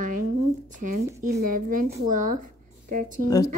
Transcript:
9, 10, 11, 12, 13.